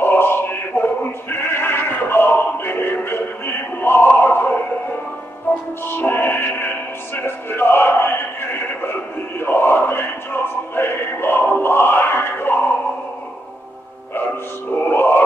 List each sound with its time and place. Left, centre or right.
0.0 s music: left
5.9 s music: left
9.4 s a sound: left
14.8 s music: left